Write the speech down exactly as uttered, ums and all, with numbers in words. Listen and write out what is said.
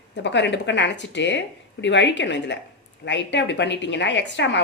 இந்த பக்கம் ரெண்டு பக்கம் நனைச்சிட்டு இப்படி வழிக்கணும். இதில் லைட்டாக அப்படி பண்ணிட்டீங்கன்னா எக்ஸ்ட்ரா மாவு.